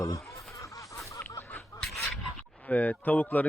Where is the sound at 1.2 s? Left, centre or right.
Left.